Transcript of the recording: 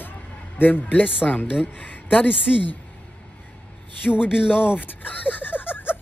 Then bless am. Then, Daddy, see, you will be loved.